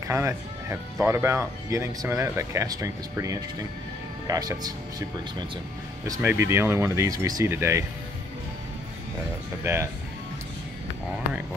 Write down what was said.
Kind of have thought about getting some of that. That cask strength is pretty interesting. Gosh, that's super expensive. This may be the only one of these we see today of that. All right.